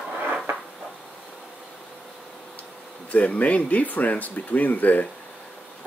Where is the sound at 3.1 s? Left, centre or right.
Left.